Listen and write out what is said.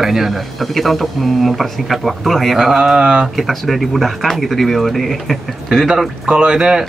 Kayaknya ada. Tapi kita untuk mempersingkat waktu lah ya, karena kita sudah dimudahkan gitu di BOD. Jadi ntar kalau ini.